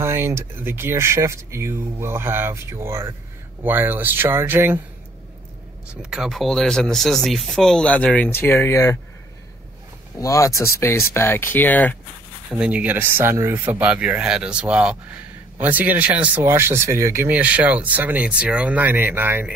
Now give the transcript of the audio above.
Behind the gear shift, you will have your wireless charging, some cup holders, and this is the full leather interior. Lots of space back here, and then you get a sunroof above your head as well. Once you get a chance to watch this video, give me a shout, 780-989.